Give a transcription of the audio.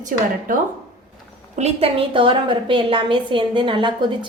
வரட்டும். புளித்தண்ணி துவரம்பருப்பு எல்லாமே சேர்ந்து நல்லா கொதிச்சு.